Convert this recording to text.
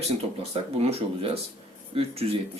Hepsini toplarsak bulmuş olacağız. 370.